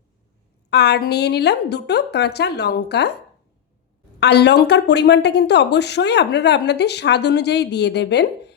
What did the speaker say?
আর নিয়ে নিলাম দুটো কাঁচা লঙ্কা। আর লঙ্কার পরিমাণটা কিন্তু অবশ্যই আপনারা আপনাদের স্বাদ অনুযায়ী দিয়ে দেবেন।